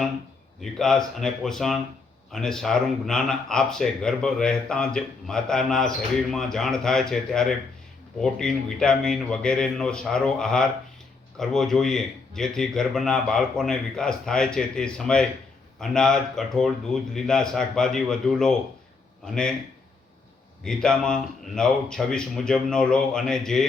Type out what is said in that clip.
વિકાસ અને પોષણ અને સારું જ્ઞાન આપશે. ગર્ભ રહેતાં જ માતાના શરીરમાં જાણ થાય છે ત્યારે પ્રોટીન, વિટામિન વગેરેનો સારો આહાર કરવો જોઈએ, જેથી ગર્ભના બાળકોને વિકાસ થાય છે. તે સમયે અનાજ, કઠોળ, દૂધ, લીલા શાકભાજી વધુ લો અને ગીતામાં 9:26 મુજબનો લો અને જે.